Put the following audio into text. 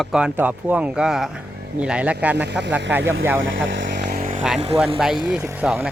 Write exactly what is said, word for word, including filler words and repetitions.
อุปกรณ์ต่อพ่วงก็มีหลายราคานะครับ ราคาย่อมเยานะครับ ผานพวนใบ ยี่สิบสองนะ